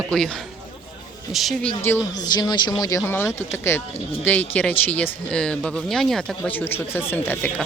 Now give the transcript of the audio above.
Дякую. Ще відділ з жіночим одягом, але тут таке, деякі речі є бавовняні, а так бачу, що це синтетика.